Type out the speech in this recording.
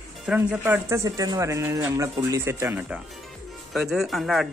Friends, അപ്പോൾ അടുത്ത set എന്ന് പറയുന്നത് നമ്മളെ പുള്ളി സെറ്റാണ് കേട്ടോ. അപ്പോൾ ഇത് നല്ല